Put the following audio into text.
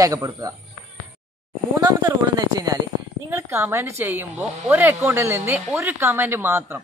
രേഖപ്പെടുത്തുക. മൂന്നാമത്തെ റൂൾ എന്ന് വെച്ച് കഴിഞ്ഞാൽ നിങ്ങൾ കമന്റ് ചെയ്യുമ്പോൾ ഒരു അക്കൗണ്ടിൽ നിന്ന് ഒരു കമന്റ് മാത്രം.